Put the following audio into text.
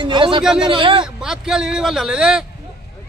ಅವ್ರಿಗೆ ನೀನು ಮಾತು ಕೇಳಿ ಇಳಿವಲ್ಲ.